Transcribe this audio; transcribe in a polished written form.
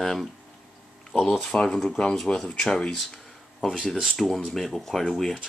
Although it's 500 grams worth of cherries, obviously the stones make up quite a weight.